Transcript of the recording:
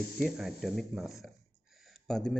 Atomic mass. അപ്പോൾ ആദ്യമേ.